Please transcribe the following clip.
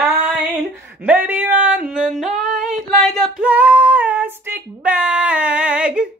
Maybe run the night like a plastic bag.